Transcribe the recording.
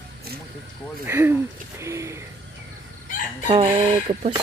Thôi, kuv pog.